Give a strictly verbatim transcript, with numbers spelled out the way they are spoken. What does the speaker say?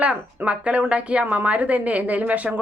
മക്കളെ ഉണ്ടാക്കിയ അമ്മമാർ തന്നെ എന്തെങ്കിലും വിഷം.